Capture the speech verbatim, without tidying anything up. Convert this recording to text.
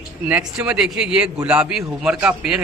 Next में देखिए ये गुलाबी होमर का पेड़।